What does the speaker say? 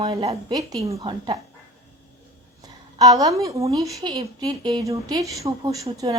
লাগবে 3 ঘন্টা। আগামী 19শে এপ্রিল এই রুটের শুভ সূচনা।